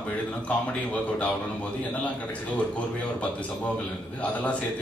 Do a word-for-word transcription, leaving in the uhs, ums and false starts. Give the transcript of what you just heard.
எழுதணும், காமெடியும் work out ஆகணும் போது என்னெல்லாம் கிடைச்சதோ ஒரு கோர்வையா ஒரு பத்து சம்பவங்கள் இருந்தது. அதெல்லாம் சேர்த்து.